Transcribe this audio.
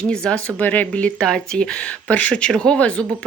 Засоби реабілітації, першочергове.